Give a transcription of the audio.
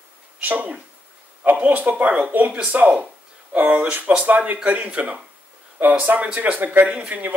Шауль. Апостол Павел, он писал, значит, в послании к Коринфянам. Самое интересное, Коринфяне.